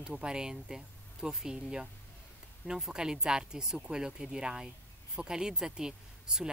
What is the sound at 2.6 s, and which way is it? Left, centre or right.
Speech, centre.